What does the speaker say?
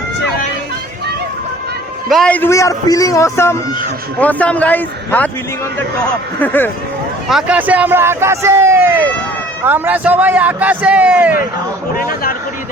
Guys, we are feeling awesome, awesome guys. হাত Feeling on the top. আকাশে, আমরা আকাশে, আমরা সবাই আকাশে। করে না দাঁড় করিয়ে।